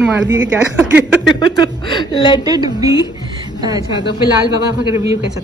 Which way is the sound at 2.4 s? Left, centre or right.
Centre.